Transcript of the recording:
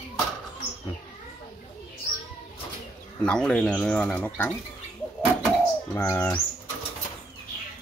Nóng lên là nó cắn. Mà.